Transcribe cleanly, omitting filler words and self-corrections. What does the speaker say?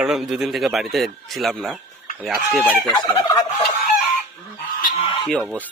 কারণ আমি দুদিন থেকে বাড়িতে ছিলাম না, আমি আজকে বাড়িতে আসলাম। কি অবস্থা।